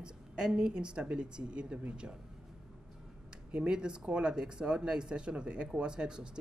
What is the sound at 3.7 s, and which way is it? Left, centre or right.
Speech, right.